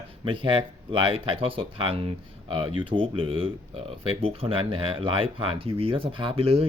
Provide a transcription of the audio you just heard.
ไม่แค่ไลฟ์ถ่ายทอดสดทางYouTube หรือFacebook เท่านั้นนะฮะไลฟ์ผ่านทีวีรัฐสภาไปเลย